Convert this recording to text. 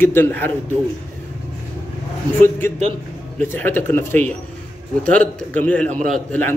جدا لحرق الدهون، مفيد جدا لصحتك النفسية وطرد جميع الأمراض اللي.